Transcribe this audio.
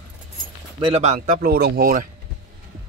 Đây là bảng táp lô đồng hồ này.